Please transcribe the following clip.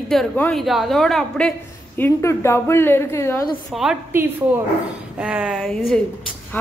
இருக்கும். இது அதோட அப்படியே இன்ட்டு டபுள் இருக்குது. இதாவது 44 இது.